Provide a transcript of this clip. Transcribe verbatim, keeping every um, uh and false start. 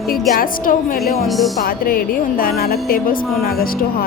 ಈಗ gas stove ಮೇಲೆ ಒಂದು ಪಾತ್ರೆ ಇಡಿ, ಒಂದು ನಾಲ್ಕು ಟೇಬಲ್ ಸ್ಪೂನ್ ಆಗಷ್ಟು.